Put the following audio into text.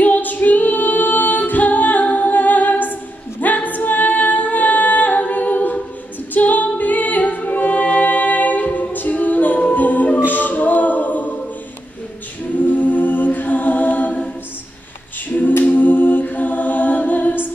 Your true colors, that's why I love you. So don't be afraid to let them show your true colors, true colors.